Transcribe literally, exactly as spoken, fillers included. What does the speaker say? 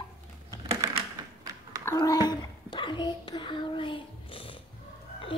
Orange, orange.